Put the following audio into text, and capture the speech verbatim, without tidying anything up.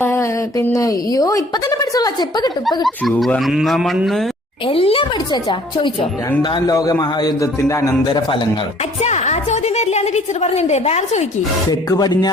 പിന്നെ അയ്യോ, ഇപ്പൊ തന്നെ പഠിച്ചോളാം അച്ഛാ, ഇപ്പൊ കിട്ടും, ഇപ്പൊ കിട്ടും. ചുവന്ന മണ്ണ്. എല്ലാം പഠിച്ചു അച്ഛാ, ചോദിച്ചോ. രണ്ടാം ലോക മഹായുദ്ധത്തിന്റെ അനന്തര ഫലങ്ങൾ. അച്ഛാ, ആ ചോദ്യം വരില്ലാന്ന് ടീച്ചർ പറഞ്ഞിട്ടുണ്ട്, വേറെ ചോദിക്ക്. തെക്ക് പടിഞ്ഞാറ്.